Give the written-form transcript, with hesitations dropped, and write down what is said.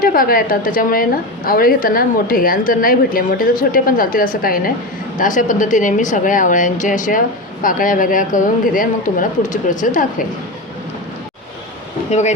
मोठ्या पाकळ्या येतात, त्याच्यामुळे ना आवळे घेताना मोठे घ्या आणि जर नाही भेटले मोठे तर छोटे पण चालतील, असं काही नाही. तर अशा पद्धतीने मी सगळ्या आवळ्यांच्या अशा पाकळ्या वेगळ्या करून घेते आणि मग तुम्हाला पुढची प्रोसेस दाखवेल. हे बघा.